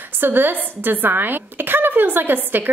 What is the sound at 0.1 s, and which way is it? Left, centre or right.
Speech, right.